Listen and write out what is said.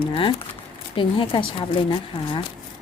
นะ ดึงให้กระชับเลยนะคะ